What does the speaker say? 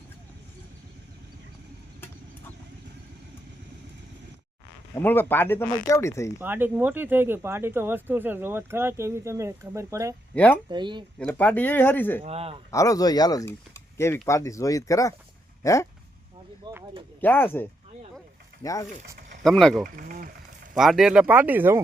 અમૂલભાઈ, પાડી તમારી કેવડી થઈ? પાડી તો મોટી થઈ ગઈ. પાડી તો વસ્તુ છે, જોવત ખરા કેવી તમે ખબર પડે. એમ? તો ઈ. એટલે પાડી એવી સારી છે? હા. હાલો જોઈએ, હાલો જોઈએ કેવી પાડી, જોઈએ જ ખરા. હે? પાડી બહુ સારી છે. ક્યાં છે? અહીંયા છે. ક્યાં છે? તમને કહું. હા. પાડી એટલે પાડી છે હું.